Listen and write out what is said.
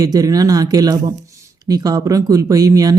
ఏది జరిగినా నాకే లాభం. నీ కాపురం కూలిపోయి మీ అన్న.